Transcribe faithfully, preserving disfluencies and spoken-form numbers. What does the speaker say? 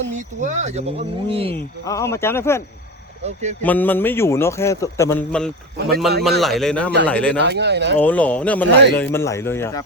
มันมีตัว อย่าบอกว่ามันไม่มี เอาเอามาแจมเลยเพื่อน โอเคโอเค มันมันไม่อยู่เนาะแค่แต่มันมันมันมันมันไหลเลยนะ มันไหลเลยนะ ตายง่ายนะ อ๋อเหรอเนี่ยมันไหลเลยมันไหลเลยอ่ะ